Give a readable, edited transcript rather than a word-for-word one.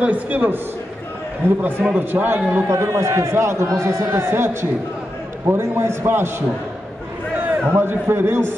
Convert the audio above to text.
Quilos. Indo para cima do Charlie, um lutador mais pesado, com 67, porém mais baixo. Uma diferença.